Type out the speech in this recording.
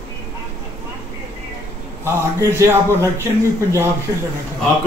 हाँ, आगे से आप इलेक्शन भी पंजाब से लड़ा करें।